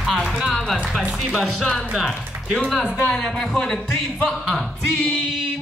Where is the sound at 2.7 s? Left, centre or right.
Centre.